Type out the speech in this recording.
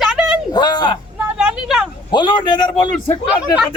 জানেন? হ্যাঁ। না, জানি না। বলুন, এদের বলুন, সেকুলার নেতাদের।